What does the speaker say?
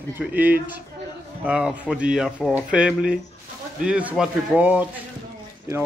To eat for our family. This is what we bought.